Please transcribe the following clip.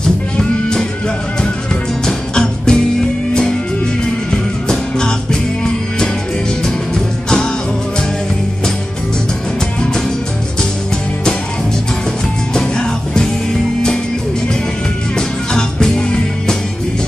Tequila, I'll be alright. I'll be.